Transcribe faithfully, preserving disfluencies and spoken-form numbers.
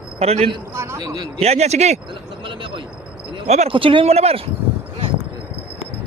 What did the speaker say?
Para din. Yan, yan. Yan, yan, sige. Sa malami ako eh. O, bar, kutsilhin mo na, bar.